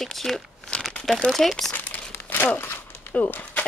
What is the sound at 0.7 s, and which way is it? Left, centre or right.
Crumpling, left.